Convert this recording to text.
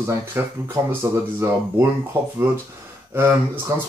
Zu seinen Kräften gekommen ist, dass er dieser Bullenkopf wird, ist ganz